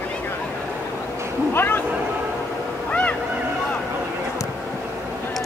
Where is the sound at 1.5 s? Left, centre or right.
Left.